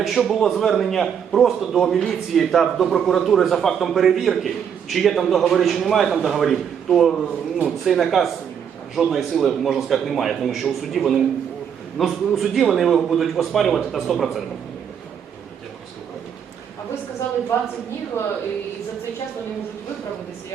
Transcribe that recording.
Якщо було звернення просто до міліції та до прокуратури за фактом перевірки, чи є там договори, чи немає там договорів, то, ну, цей наказ жодної сили, можна сказати, немає, тому що у суді вони його будуть оспарювати та 100%. Дякую, слухаю. А ви сказали 20 днів, і за цей час вони можуть виправитися.